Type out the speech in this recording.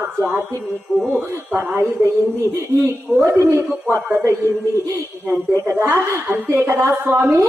జాతి మీకు పరాయిదయ్యింది, ఈ కోతి మీకు కొత్తదయ్యింది. అంతే కదా, అంతే కదా స్వామి?